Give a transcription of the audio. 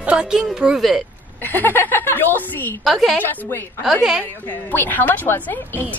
Fucking prove it. You'll see. Okay. Just wait. I'm getting ready. Okay. Wait, how much was it?